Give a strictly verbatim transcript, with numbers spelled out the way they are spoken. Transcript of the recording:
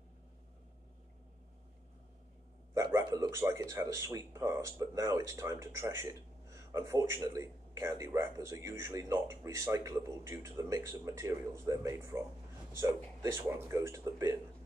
That wrapper looks like it's had a sweet past, but now it's time to trash it. Unfortunately, candy wrappers are usually not recyclable due to the mix of materials they're made from. So this one goes to the bin.